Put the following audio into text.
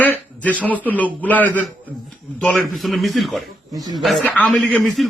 যে সমস্ত লোকগুলা এদের দলের পিছনে মিছিল করে, আজকে আওয়ামী লীগে মিছিল।